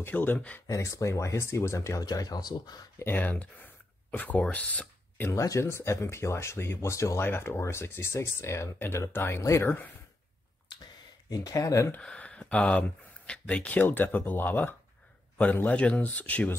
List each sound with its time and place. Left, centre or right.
0.0 s speech: left
0.7 s speech: left
2.0 s speech: left
3.2 s speech: left
5.6 s speech: left
7.2 s speech: left
9.1 s speech: left
9.4 s speech: left
9.7 s speech: left
11.2 s speech: left
12.0 s speech: centre; by 14.8 s left
15.6 s speech: left